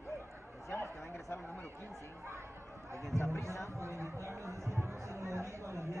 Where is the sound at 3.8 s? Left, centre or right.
Right.